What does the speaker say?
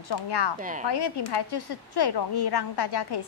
重要。对。因为品牌就是最容易让大家可以。